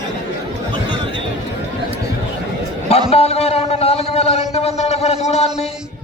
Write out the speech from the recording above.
14వ round 4200 అడుగుల దూరాన్ని.